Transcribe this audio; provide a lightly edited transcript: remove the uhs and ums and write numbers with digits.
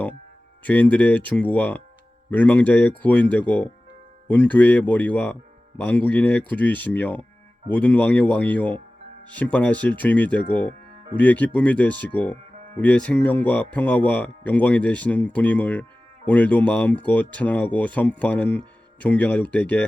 죄인들의 중보와 멸망자의 구원이 되고 온 교회의 머리와 만국인의 구주이시며 모든 왕의 왕이요 심판하실 주님이 되고 우리의 기쁨이 되시고 우리의 생명과 평화와 영광이 되시는 분임을 오늘도 마음껏 찬양하고 선포하는 존경가족 되게.